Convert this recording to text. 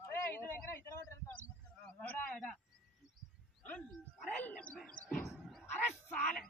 अरे साले।